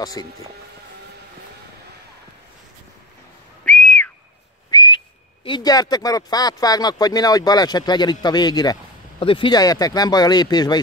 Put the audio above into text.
A szinti. Így gyertek, mert ott fát vágnak, vagy mi nehogy baleset legyen itt a végére. Azért figyeljetek, nem baj a lépésbe is.